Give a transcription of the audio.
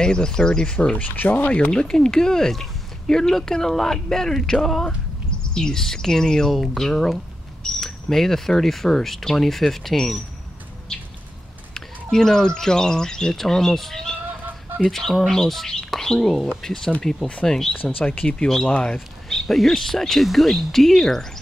May the 31st. Jaw, you're looking good. You're looking a lot better, Jaw. You skinny old girl. May the 31st, 2015. You know, Jaw, it's almost cruel what some people think since I keep you alive. But you're such a good deer.